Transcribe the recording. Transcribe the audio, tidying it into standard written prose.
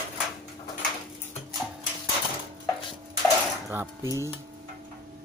Rapi.